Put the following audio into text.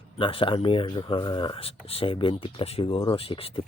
Nasa ano yan, mga 70 plus siguro, 60.